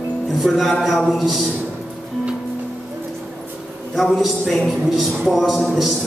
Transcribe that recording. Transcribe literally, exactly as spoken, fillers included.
And for that, God, we just, God, we just thank you. We just pause in this.